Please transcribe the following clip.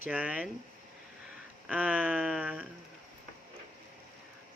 Dyan.